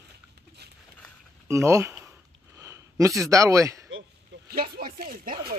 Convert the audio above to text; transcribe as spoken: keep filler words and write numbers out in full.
No. Missus That way. Go, go. That's what I said, it's that way.